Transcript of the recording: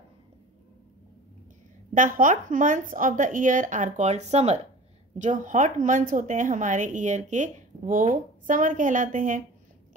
The hot months of the year are called summer. जो hot months होते हैं हमारे ईयर के वो समर कहलाते हैं।